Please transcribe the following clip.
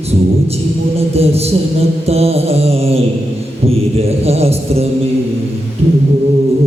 സൂചിമുന ദർശനത്താൽ വിരഹാസ്ത്രമേറ്റുവോ.